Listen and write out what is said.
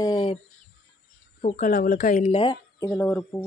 பூக்கள் அவ்வளோக்கா இல்லை. இதில் ஒரு பூ.